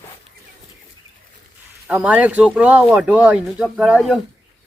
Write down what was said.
અમારે એક છોકરો ઓઢો, એનું ચોક કરાવજો.